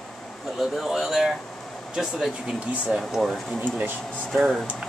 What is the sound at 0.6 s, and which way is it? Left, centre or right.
A man's voice, centre.